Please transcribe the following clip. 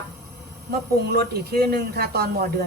มาปรุงรสอีกทีนึงถ้าตอนหม้อเดือด